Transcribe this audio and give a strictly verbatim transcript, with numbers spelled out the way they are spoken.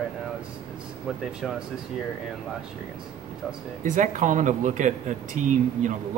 Right now is, is what they've shown us this year and last year against Utah State. Is that common to look at a team, you know, the